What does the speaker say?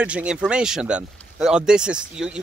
Information then. Oh, this is, you.